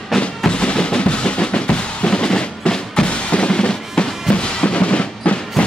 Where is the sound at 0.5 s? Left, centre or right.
Left.